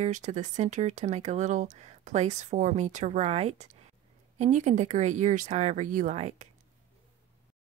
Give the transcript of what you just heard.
To the center to make a little place for me to write, and you can decorate yours however you like.